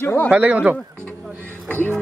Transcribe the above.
Phai le yong cho.